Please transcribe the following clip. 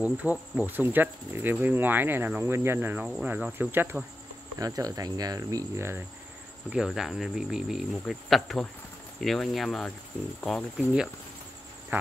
Uống thuốc bổ sung chất. Cái ngoái này là nó nguyên nhân là nó cũng là do thiếu chất thôi, nó trở thành bị kiểu dạng bị một cái tật thôi. Thì nếu anh em mà có cái kinh nghiệm.